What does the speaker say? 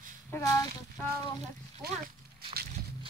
Hey guys, let's go explore.